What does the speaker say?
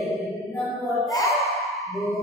Underground water.